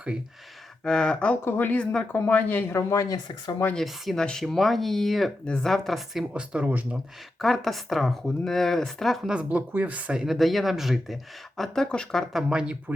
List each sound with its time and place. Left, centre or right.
0.9 s speech: centre
1.5 s speech: left
2.1 s speech: left
2.7 s speech: left
3.8 s speech: centre
6.3 s speech: centre
6.9 s speech: centre
9.3 s speech: centre
12.3 s speech: centre